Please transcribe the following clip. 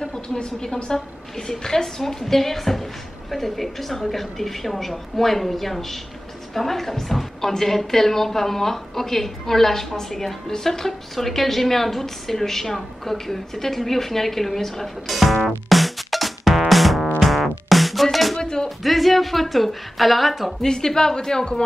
Pour tourner son pied comme ça. Et ses tresses sont derrière sa tête. En fait, elle fait plus un regard défiant, genre. Moi et mon yinche. C'est pas mal comme ça. On dirait tellement pas moi. Ok, on l'a, je pense, les gars. Le seul truc sur lequel j'ai mis un doute, c'est le chien. Quoique, c'est peut-être lui au final qui est le mieux sur la photo. Deuxième photo. Deuxième photo. Alors attends, n'hésitez pas à voter en commentaire.